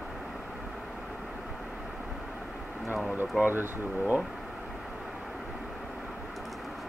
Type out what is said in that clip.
Now the process is over.